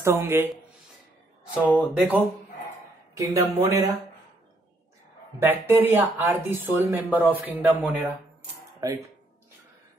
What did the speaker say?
होंगे। सो देखो, kingdom Monera, bacteria are the sole member of kingdom Monera, right.